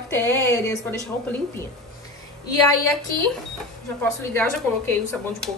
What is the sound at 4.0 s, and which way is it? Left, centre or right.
Speech, centre.